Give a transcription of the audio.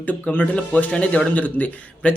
YouTube కమ్యూనిటీలో post అనేది ఇవ్వడం జరుగుతుంది. ప్రతి